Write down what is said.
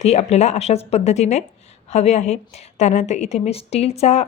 ती आपल्याला अशाच पद्धतीने हवी आहे. त्यानंतर इथे मी स्टीलचा